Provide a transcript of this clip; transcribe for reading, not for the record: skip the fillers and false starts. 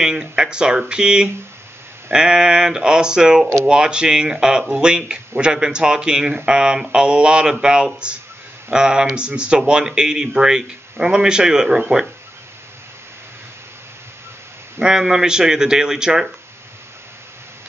XRP and also watching Link, which I've been talking a lot about since the 180 break. And let me show you it real quick. And let me show you the daily chart.